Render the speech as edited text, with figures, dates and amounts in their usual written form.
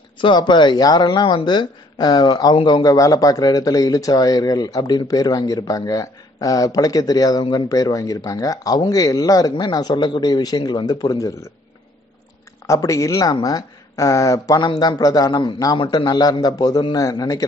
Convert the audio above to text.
So அப்போ யாரெல்லாம் வந்து அவங்கவுங்க வேலை பார்க்குற இடத்துல இளிச்சவாயர்கள் அப்படின்னு பேர் வாங்கியிருப்பாங்க, பிழைக்க தெரியாதவங்கன்னு பேர் வாங்கியிருப்பாங்க, அவங்க எல்லாருக்குமே நான் சொல்லக்கூடிய விஷயங்கள் வந்து புரிஞ்சிருது. அப்படி இல்லாமல் பணம் தான் பிரதானம், நான் மட்டும் நல்லா இருந்தால் போதும்னு நினைக்கிற.